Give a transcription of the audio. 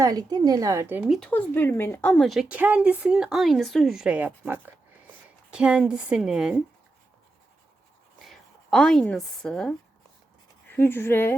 Özellikle nelerdir? Mitoz bölünmenin amacı kendisinin aynısı hücre yapmak. Kendisinin aynısı hücre.